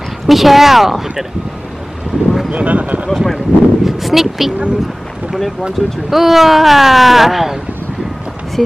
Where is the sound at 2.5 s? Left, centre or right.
Right.